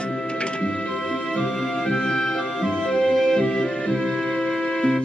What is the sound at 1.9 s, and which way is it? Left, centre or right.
Music, left.